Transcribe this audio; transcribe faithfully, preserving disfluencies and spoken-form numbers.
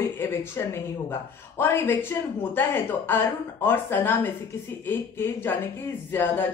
Eviction नहीं होगा, और इविक्शन होता है तो अरुण और सना में से किसी एक के जाने के ज्यादा।